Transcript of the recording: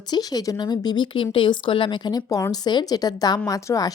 সেই জন্য আমি বিবি ক্রিমটা ইউজ করলাম এখানে পন্ডসের, যেটার দাম মাত্র।